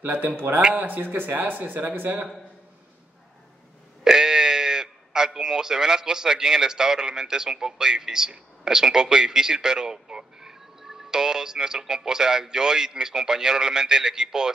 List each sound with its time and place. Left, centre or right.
0.7 s speech: right
4.0 s speech: centre